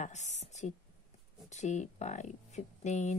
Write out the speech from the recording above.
3, 5, 15.